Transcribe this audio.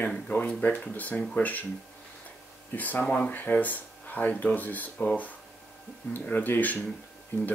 Going back to the same question, if someone has high doses of radiation in the